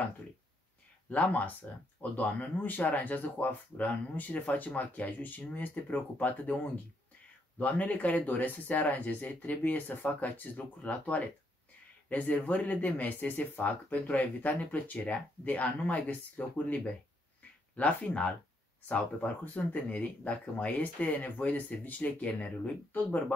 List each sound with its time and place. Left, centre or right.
1.1 s speech: left